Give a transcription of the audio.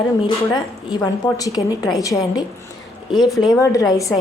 మీరు కూడా ఈ వన్ పాట్ చికెన్ని ట్రై చేయండి. ఏ ఫ్లేవర్డ్ రైస్.